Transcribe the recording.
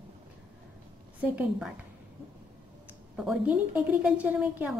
Second part, organic agriculture में क्या